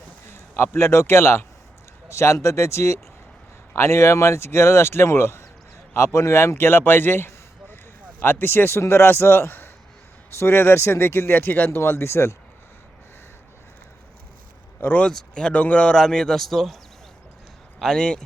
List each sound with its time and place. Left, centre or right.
0.3 s a man's voice: left
11.8 s speech: left
14.8 s speech: left
15.0 s speech: centre
17.7 s speech: centre